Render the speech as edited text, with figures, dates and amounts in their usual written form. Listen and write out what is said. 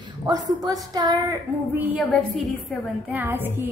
और superstar movie या web series से बनते हैं। आज की।